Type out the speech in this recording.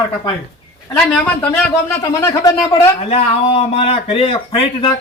કપાયું. એટલે મહેમાન, તમે આ ગામના, તમને ખબર ના પડે? અલ્યા, આવો અમારા ઘરે ફાઈટ ના.